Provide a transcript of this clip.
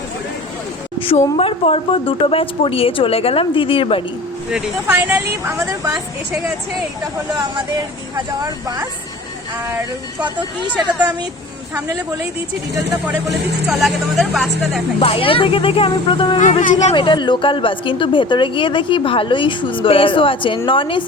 সোমবার পরপর দুটো ব্যাচ পড়িয়ে চলে গেলাম দিদির বাড়ি। তো ফাইনালি আমাদের বাস এসে গেছে। এটা হলো আমাদের দীঘা যাওয়ার বাস। আর কত কি সেটা তো আমি সামনেলে বলেই দিয়েছি, ডিটেলটা পরে বলে দিচ্ছি। চলো আগে তোমাদের বাসটা দেখাই। বাইরে থেকে দেখে আমি প্রথমে ভেবেছিলাম এটা লোকাল বাস, কিন্তু ভেতরে গিয়ে দেখি ভালোই সুন্দর স্পেসও আছে, নন এসি।